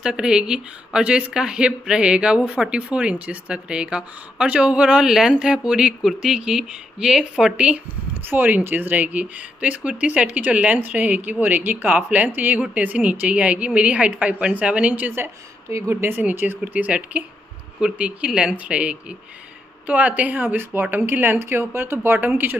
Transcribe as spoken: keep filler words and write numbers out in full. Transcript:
तक रहेगी और जो इसका हिप रहेगा वो forty four inches तक रहेगा। और जो ओवरऑल लेंथ है पूरी कुर्ती की ये forty four inches रहेगी। तो इस कुर्ती सेट की जो लेंथ रहेगी वो रहेगी काफ लेंथ, ये घुटने से नीचे ही आएगी। मेरी height five point seven inches है तो ये घुटने से नीचे इस कुर्ती सेट की कुर्ती की लेंथ रहेगी। तो आते हैं अब इस बॉटम की लेंथ के ऊपर। तो बॉटम की जो